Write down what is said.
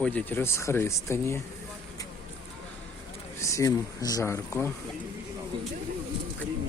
Ходять розхристані. Всім жарко.